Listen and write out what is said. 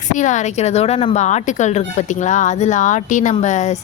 மிக்சியில் அரைக்கிறதோட நம்ம ஆட்டுக்கல் இருக்குது பார்த்தீங்களா, அதில் ஆட்டி நம்ம.